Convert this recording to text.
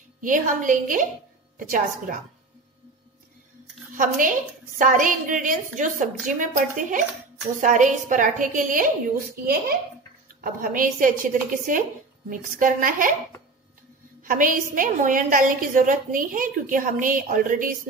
ये हम लेंगे 50 ग्राम। हमने सारे इंग्रेडिएंट्स जो सब्जी में पड़ते हैं वो सारे इस पराठे के लिए यूज किए हैं। अब हमें इसे अच्छी तरीके से मिक्स करना है। हमें इसमें मोयन डालने की जरूरत नहीं है क्योंकि हमने ऑलरेडी इसमें